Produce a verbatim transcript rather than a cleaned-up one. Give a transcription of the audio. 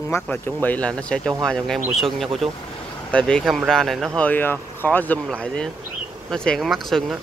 Mắt là chuẩn bị là nó sẽ cho hoa vào ngay mùa xuân nha cô chú. Tại vì camera này nó hơi khó zoom lại đi, nó xen cái mắt sưng á.